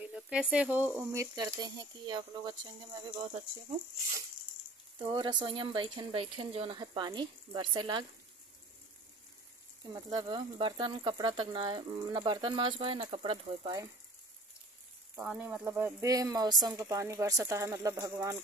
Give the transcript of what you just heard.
लोग कैसे हो? उम्मीद करते हैं कि आप लोग अच्छे होंगे। मैं भी बहुत अच्छी हूँ। तो रसोइया में बैठन बैठन जो ना है पानी बरसे लाग कि मतलब बर्तन कपड़ा तक ना, ना बर्तन माज पाए ना कपड़ा धोए पाए। पानी मतलब बेमौसम का पानी बरसता है, मतलब भगवान।